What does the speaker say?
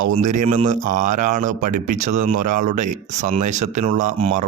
സൗന്ദര്യമെന്ന് ആരാണ് പഠിപ്പിച്ചതെന്നൊരാളുടെ സന്ദേശത്തിനുള്ള.